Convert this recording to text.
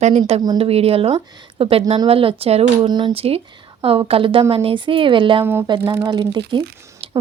ఇంతకుముందు వీడియోలో. సో పెద్దనాన్న వాళ్ళు వచ్చారు ఊరు నుంచి, కలుద్దామనేసి వెళ్ళాము పెద్దనాన్న వాళ్ళ ఇంటికి.